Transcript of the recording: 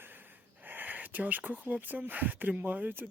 Тяжко хлопцям, тримаються.